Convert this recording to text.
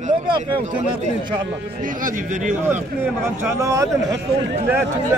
ما باقي وتناطي ان شاء الله. اثنين غادي يبدا اليوم. اثنين ان شاء الله غادي نحطوا ثلاث.